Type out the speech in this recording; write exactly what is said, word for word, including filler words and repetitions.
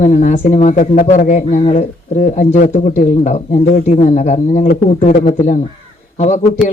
ആ സിനിമാക്കെട്ടിന്റെ പുറകെ ഞങ്ങൾ ഒരു അഞ്ച് പത്ത് കുട്ടികളുണ്ടാവും എന്റെ വീട്ടിൽ നിന്ന് തന്നെ. കാരണം ഞങ്ങൾ കൂട്ടുകുടുംബത്തിലാണ്. അപ്പോൾ കുട്ടികൾ.